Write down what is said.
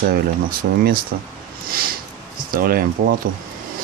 Ставили на свое место. Вставляем плату.